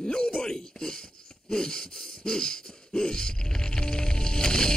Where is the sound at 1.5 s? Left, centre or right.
Left.